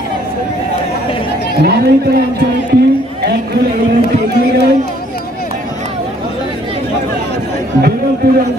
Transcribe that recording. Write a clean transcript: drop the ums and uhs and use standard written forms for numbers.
মারাইতলা অঞ্চলের টিম এক গোলে এই মুহূর্তে এগিয়ে গেলেন। বেগমপুর।